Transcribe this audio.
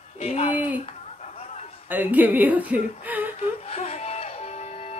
Eh. I'll give you a clue.